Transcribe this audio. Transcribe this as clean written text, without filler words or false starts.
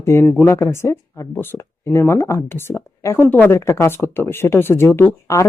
N গুণাকার আছে 8 বছর, N এর মান 8 ধরছিলাম। এখন তোমাদের একটা কাজ করতে হবে, সেটা হচ্ছে যেহেতু আর